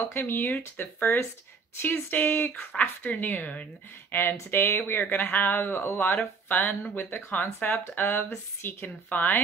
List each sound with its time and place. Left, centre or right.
0.1 s speech: left